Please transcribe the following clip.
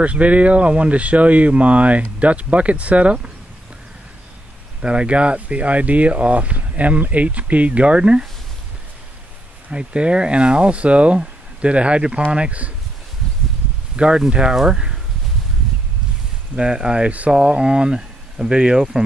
First video, I wanted to show you my Dutch bucket setup that I got the idea off MHP Gardener right there, and I also did a hydroponics garden tower that I saw on a video from